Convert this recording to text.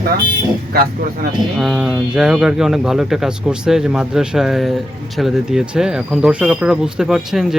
কাজ করেছেন আপনি। যাই হোক আর কি, অনেক ভালো একটা কাজ করছে যে মাদ্রাসায় ছেলেদের দিয়েছে। এখন দর্শক আপনারা বুঝতে পারছেন যে।